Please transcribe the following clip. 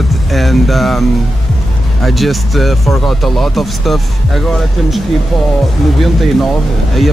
And I just forgot a lot of stuff. Agora temos que ir para o 99, aí.